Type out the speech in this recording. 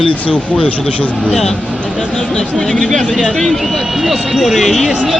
Милиция уходит, что-то сейчас будет. Да, это однозначно. Они не зря. Скорые есть?